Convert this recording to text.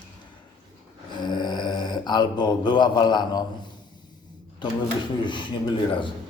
Albo była Walaną, to my byśmy już nie byli razem.